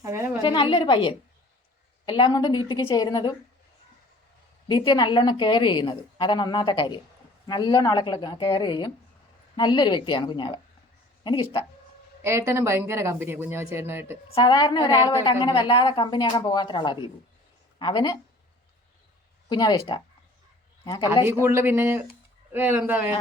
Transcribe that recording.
അങ്ങനെ. പക്ഷെ നല്ലൊരു പയ്യൻ, എല്ലാം കൊണ്ടും ദീപ്തിക്ക് ചേരുന്നതും ദീപ്തിയെ നല്ലോണം കെയർ ചെയ്യുന്നതും, അതാണ് ഒന്നാമത്തെ കാര്യം. നല്ലോണം അവളെ കെയർ ചെയ്യും. നല്ലൊരു വ്യക്തിയാണ് കുഞ്ഞാവ, എനിക്കിഷ്ടം. ഏട്ടനും ഭയങ്കര കമ്പനിയാ കുഞ്ഞാവ ചേട്ടനായിട്ട്. സാധാരണ ഒരാളുമായിട്ട് അങ്ങനെ വല്ലാതെ കമ്പനിയാക്കാൻ പോകാത്ത ഒരാളാ ദീപു. അവന് കുഞ്ഞാവ ഇഷ്ടമാണ്. ഞങ്ങൾക്കെല്ലാം. അതിൽ കൂടുതൽ പിന്നെ വേറെന്താ വേണ്ട?